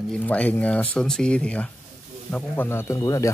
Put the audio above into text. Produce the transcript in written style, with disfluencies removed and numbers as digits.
Nhìn ngoại hình sơn si thì nó cũng còn tương đối là đẹp.